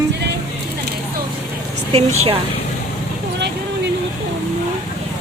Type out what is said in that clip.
Steam siya. Wala yung niluto mo.